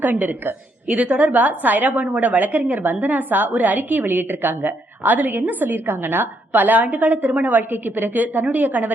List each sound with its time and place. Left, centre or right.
0.0 s a woman's voice: right